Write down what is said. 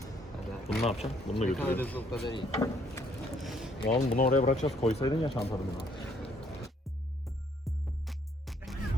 Hadi. Bunu ne yapacağım? Bunu da götürüyorum. Ne kadar hızlı o kadar iyi. Oğlum bunu oraya bırakacağız. Koysaydın ya çantanı buna.